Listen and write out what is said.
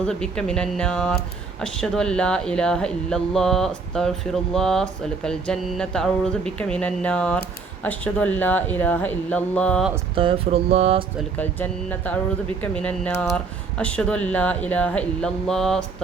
ബിക മിനന്നാർ. അഷ്ഹദു അല്ലാ ഇലാഹ ഇല്ലല്ലാഹ് അസ്തഗ്ഫിറുല്ലാഹ് അസ്അലുക്കൽ ജന്നത അഊദു ബിക മിനന്നാർ. അഷ്ഹദു അല്ലാ ഇലാഹ ഇല്ലല്ലാഹ് അസ്തഗ്ഫിറുല്ലാഹ് അസ്അലുക്കൽ ജന്നത അഊദു ബിക മിനന്നാർ. അഷ്ഹദു അല്ലാ ഇലാഹ ഇല്ലല്ലാഹ്.